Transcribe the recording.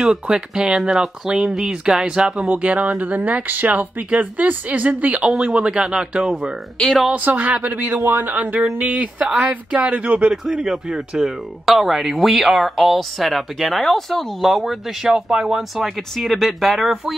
Do a quick pan, then I'll clean these guys up and we'll get on to the next shelf because this isn't the only one that got knocked over. It also happened to be the one underneath. I've got to do a bit of cleaning up here too. Alrighty, we are all set up again. I also lowered the shelf by one so I could see it a bit better. If we